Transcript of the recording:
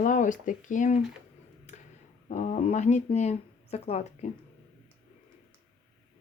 Ось такі магнітні закладки.